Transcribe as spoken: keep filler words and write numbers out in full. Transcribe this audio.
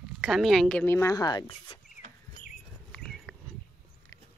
Come here and give me my hugs.